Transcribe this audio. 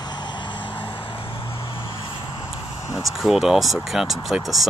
That's cool to also contemplate the sun.